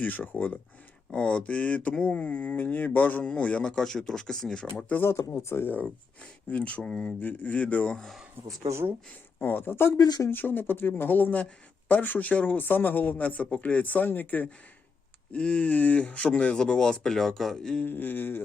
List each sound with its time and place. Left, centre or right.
0.0 s speech: left
1.1 s speech: left
2.6 s speech: left
3.6 s speech: centre
5.0 s speech: left
6.5 s speech: left
6.8 s speech: centre
7.2 s speech: left
8.4 s speech: right
9.4 s speech: left
15.3 s speech: left
16.8 s speech: centre
17.8 s speech: left